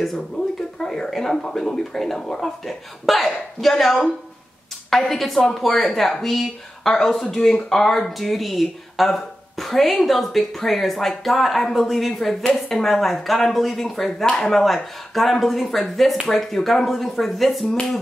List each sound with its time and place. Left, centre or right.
0.7 s speech: centre
6.9 s speech: centre
14.2 s speech: left
14.5 s speech: centre